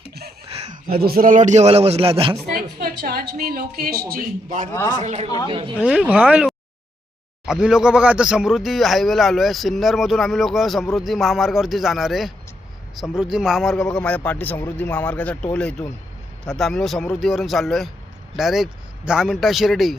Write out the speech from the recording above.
हा दुसरा लॉट जेवायला बसला आता. Thanks for charge me, Lokesh G. ए भाई, आम्ही लोक बघा आता समृद्धी हायवेला आलो आहे. सिन्नरमधून आम्ही लोक समृद्धी महामार्गावरती जाणार आहे. समृद्धी महामार्ग बघा, माझ्या पाठी समृद्धी महामार्गाचा टोल आहे इथून. तर आता आम्ही लोक समृद्धीवरून चाललो आहे. डायरेक्ट 10 मिनटात शिर्डी.